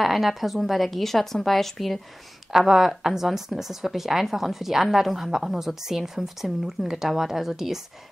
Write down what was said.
Einer Person, bei der Gescha zum Beispiel. Aber ansonsten ist es wirklich einfach und für die Anleitung haben wir auch nur so 10, 15 Minuten gedauert. Also die ist